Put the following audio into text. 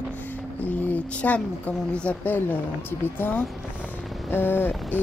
Les chams, comme on les appelle en tibétain. Et